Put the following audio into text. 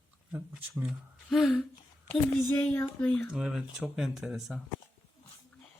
Bak, uçmuyor. Hiçbir şey yapmıyor. Evet, çok enteresan.